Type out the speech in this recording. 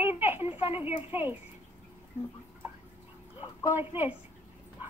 Wave it in front of your face. Go like this.